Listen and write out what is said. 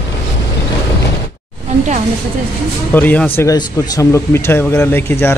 और यहाँ से गाइस कुछ हम लोग मिठाई वगैरह लेके जा रहे।